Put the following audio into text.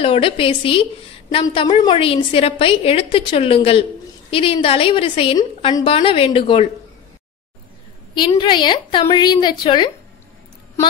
பேசி நம் தமிழ் மொழியின் சிறப்பை எடுத்துச் சொல்லுங்கள். இது இந்த அலைவரிசையின் அன்பான வேண்டுகோள். இன்றைய தமிழீந்த சொல்.